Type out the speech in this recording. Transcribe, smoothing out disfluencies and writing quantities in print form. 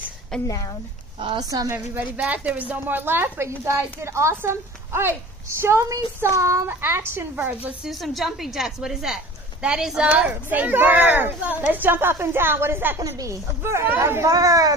A noun. Awesome, everybody back. There was no more left, but you guys did awesome. All right, show me some action verbs. Let's do some jumping jacks. What is that? That is a verb. Say verb. Let's jump up and down. What is that going to be? A verb. A verb.